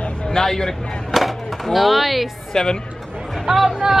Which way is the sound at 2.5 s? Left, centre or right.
Centre.